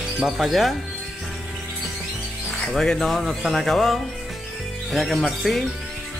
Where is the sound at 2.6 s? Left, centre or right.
Centre.